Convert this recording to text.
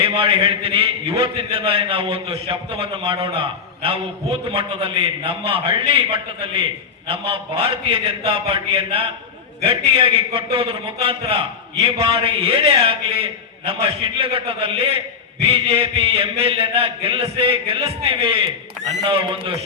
ದಯಮಾಡಿ ಹೇಳ್ತೀನಿ, ಇವತ್ತಿನ ದಿನ ನಾವು ಒಂದು ಶಬ್ದವನ್ನು ಮಾಡೋಣ. ನಾವು ಬೂತ್ ಮಟ್ಟದಲ್ಲಿ, ನಮ್ಮ ಹಳ್ಳಿ ಮಟ್ಟದಲ್ಲಿ ನಮ್ಮ ಭಾರತೀಯ ಜನತಾ ಪಾರ್ಟಿಯನ್ನ ಗಟ್ಟಿಯಾಗಿ ಕಟ್ಟೋದ್ರ ಮುಖಾಂತರ ಈ ಬಾರಿ ಏನೇ ಆಗ್ಲಿ ನಮ್ಮ ಶಿಡ್ಲಘಟ್ಟದಲ್ಲಿ ಬಿಜೆಪಿ MLA ಗೆಲ್ಲಿಸೇ ಗೆಲ್ಲಿಸ್ತೀವಿ ಅನ್ನೋ ಒಂದು.